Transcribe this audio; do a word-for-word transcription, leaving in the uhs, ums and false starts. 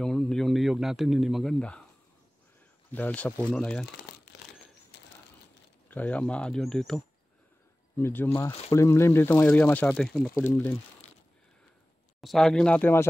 Yung, yung niyog natin hindi maganda dahil sa puno na yan. Kaya maadyo dito. Medyo makulimlim dito mga area masate, makulimlim. Saging natin mga.